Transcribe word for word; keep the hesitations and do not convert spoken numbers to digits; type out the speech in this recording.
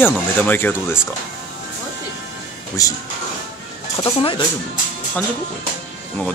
アの目玉焼きはどうですか？美味しい。硬くない？大丈夫？半熟？これ。なんか。